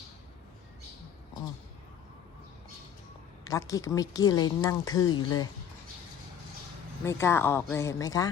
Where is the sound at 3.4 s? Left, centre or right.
Centre.